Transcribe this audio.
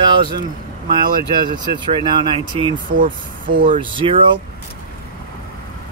Mileage as it sits right now, 19,440.